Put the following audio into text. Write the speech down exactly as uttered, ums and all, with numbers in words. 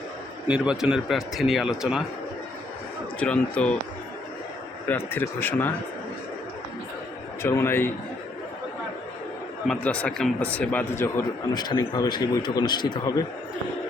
নির্বাচনের প্রার্থী নিয়ে আলোচনা, চূড়ান্ত প্রার্থীর ঘোষণা। চরমোনাই মাদ্রাসা ক্যাম্পাসে বাদ জোহর আনুষ্ঠানিকভাবে সেই বৈঠক অনুষ্ঠিত হবে।